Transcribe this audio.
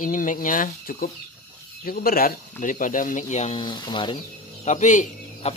Ini mic-nya cukup berat daripada mic yang kemarin. Tapi